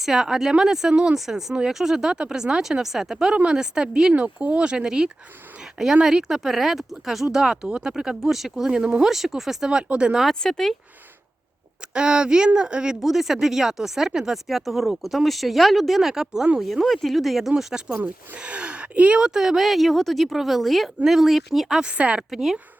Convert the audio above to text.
А для мене це нонсенс. Ну, якщо вже дата призначена, все. Тепер у мене стабільно кожен рік, я на рік наперед кажу дату. От, наприклад, борщик у глиняному горщику, фестиваль 11-й. Він відбудеться 9 серпня 25-го року, тому що я людина, яка планує. Ну, і ті люди, я думаю, що теж планують. І от ми його тоді провели не в липні, а в серпні.